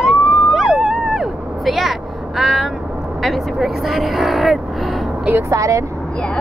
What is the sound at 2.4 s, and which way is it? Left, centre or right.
Speech, centre.